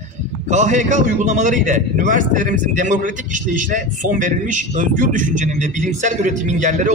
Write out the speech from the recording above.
KHK uygulamaları ile üniversitelerimizin demokratik işleyişine son verilmiş, özgür düşüncenin ve bilimsel üretimin yerlere